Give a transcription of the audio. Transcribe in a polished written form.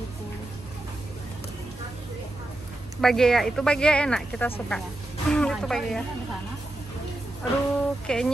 Bagea, itu bagea enak, kita suka. Itu bagea. Aduh, kayaknya.